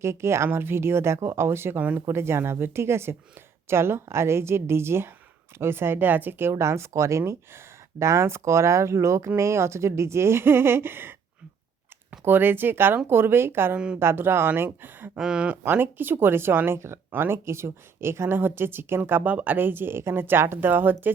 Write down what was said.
কে কে আমার ভিডিও দেখো অবশ্যই কমেন্ট করে জানাবে, ঠিক আছে? চলো, আর এই যে ডিজে ওই সাইডে আছে, কেউ ডান্স করেনি, ডান্স করার লোক নেই, অথচ ডিজে করেছে, কারণ করবেই, কারণ দাদুরা অনেক অনেক কিছু করেছে, অনেক অনেক কিছু। এখানে হচ্ছে চিকেন কাবাব, আর এই যে এখানে চাট দেওয়া হচ্ছে।